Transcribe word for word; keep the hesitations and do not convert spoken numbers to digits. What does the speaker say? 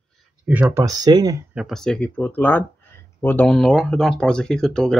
Eu já passei, né? Já passei aqui pro outro lado. Vou dar um nó, vou dar uma pausa aqui que eu tô gravando.